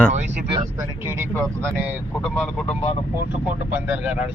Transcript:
YCP వస్తుందని, TDP వస్తుందని కుటుంబాలు కుటుంబాలు కోట్లు కోట్లు పందాలుగా.